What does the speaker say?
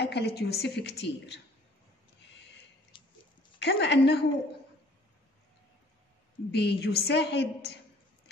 أكلت يوسف كتير. كما أنه بيساعد.